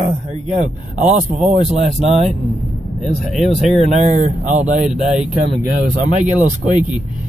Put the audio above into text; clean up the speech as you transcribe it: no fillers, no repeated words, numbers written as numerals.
There you go. I lost my voice last night, and it was here and there all day today, come and go. So I may get a little squeaky.